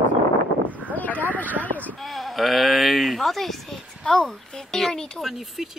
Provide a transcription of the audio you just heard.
Oh, daar was jij het. Hey. Wat is dit? Oh, dit hier niet op. Van die fiets.